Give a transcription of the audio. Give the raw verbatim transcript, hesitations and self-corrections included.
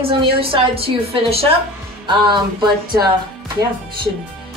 On the other side to finish up, um, but uh, yeah, we should.